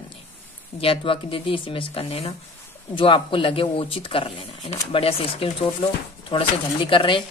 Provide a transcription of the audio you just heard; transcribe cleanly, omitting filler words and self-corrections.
ज्ञातवा की दे दी, इसी में से करना है ना, जो आपको लगे वो उचित कर लेना है ना। बढ़िया से स्क्रीनशॉट लो, थोड़ा सा जल्दी कर रहे हैं।